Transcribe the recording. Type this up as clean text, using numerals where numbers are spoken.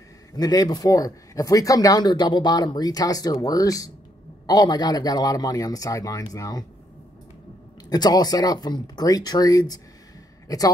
And the day before. If we come down to a double bottom retest or worse, oh my God, I've got a lot of money on the sidelines now. It's all set up from great trades. It's all